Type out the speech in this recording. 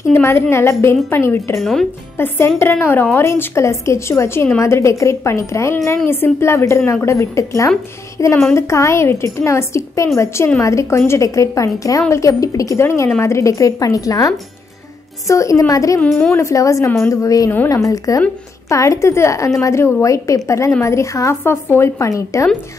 இந்த மாதிரி நல்லா பெண்ட் பண்ணி விட்டுறணும். இப்போ சென்டரை நான் ஒரு orange colour sketch வச்சு இந்த மாதிரி டெக்கரேட் பண்ணிக்கிறேன். இல்லைன்னா நீங்கள் சிம்பிளாக விடுறதுனா கூட விட்டுக்கலாம். இதை நம்ம வந்து காய விட்டுட்டு நான் ஸ்டிக் பென் வச்சு இந்த மாதிரி கொஞ்சம் டெக்கரேட் பண்ணிக்கிறேன். உங்களுக்கு எப்படி பிடிக்குதோ நீங்கள் அந்த மாதிரி டெக்கரேட் பண்ணிக்கலாம். ஸோ இந்த மாதிரி 3 ஃப்ளவர்ஸ் நம்ம வந்து வேணும் நம்மளுக்கு. இப்போ அடுத்தது அந்த மாதிரி ஒரு ஒயிட் பேப்பரில் அந்த மாதிரி ஹாஃபாக ஃபோல்ட் பண்ணிவிட்டு